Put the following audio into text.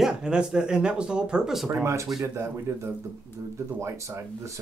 Yeah, and that was the whole purpose of Pretty much we did that. We did the white side, the